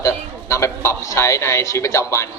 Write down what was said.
จะนำไปปรับใช้ในชีวิตประจำวัน